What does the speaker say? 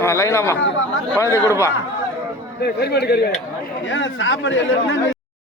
லைனாமா குழந்தை கொடுப்பா. சாப்பாடு.